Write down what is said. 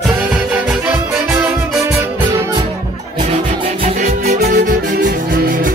(no speech)